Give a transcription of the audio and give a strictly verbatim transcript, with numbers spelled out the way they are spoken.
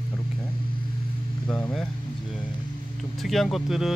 이렇게. 그 다음에 이제 좀 특이한 것들은.